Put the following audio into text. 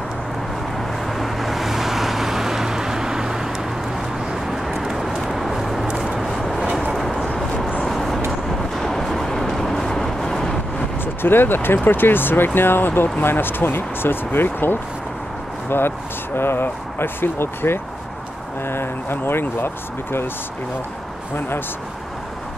So today the temperature is right now about minus 20, so it's very cold, but I feel okay, and I'm wearing gloves because when I was